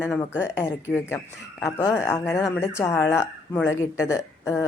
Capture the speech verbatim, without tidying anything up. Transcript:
നമുക്ക് ഇറക്കി വെക്കാം. അപ്പോൾ അങ്ങനെ നമ്മുടെ ചാള മുളകിട്ടത്.